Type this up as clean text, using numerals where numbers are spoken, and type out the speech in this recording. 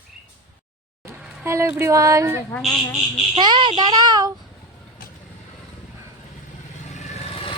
Hello everyone. হ্যাঁ, দাঁড়াও।